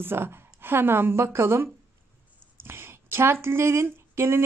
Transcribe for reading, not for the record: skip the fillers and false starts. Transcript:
Hemen bakalım. Kentlilerin geleneksel